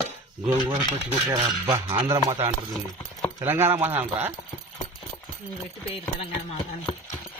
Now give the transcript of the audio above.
గోంగూర పచ్చి ముక్కలు. అబ్బా, ఆంధ్ర మాత అంటారు దీన్ని, తెలంగాణ మాత అంటారా? నువ్వు పెట్టి పేరు తెలంగాణ మాత అని.